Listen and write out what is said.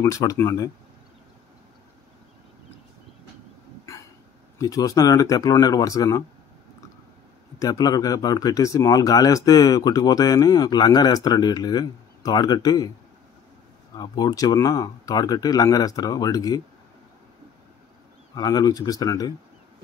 Minutes పడుతుందండి. మీరు చూస్తున్నారు కంటే తెప్పలు ఉన్నాయి అక్కడ వరుసగా. తెప్పలు అక్కడ పెట్టేసి మామూలు గాలి వేస్తే కొట్టుకుపోతాయని ఒక లంగాలు వేస్తారండి. వీటికి తాడు కట్టి ఆ బోర్డు చివరన తాడు కట్టి లంగాలు వేస్తారు వడికి. ఆ లంగాలు మీకు చూపిస్తానండి.